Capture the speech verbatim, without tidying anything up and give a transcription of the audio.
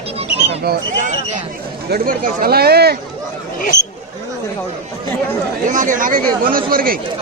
गडबड कर चला ए. घे मागे मागे घे, बोनस वर घे.